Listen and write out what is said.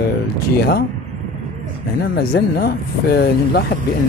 الجهة. هنا مازلنا نلاحظ بأن.